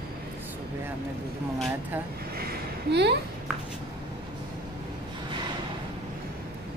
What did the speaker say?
सुबह हमने दूध मंगाया था।